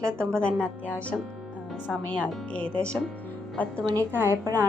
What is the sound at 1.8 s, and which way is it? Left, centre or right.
A woman's voice, left.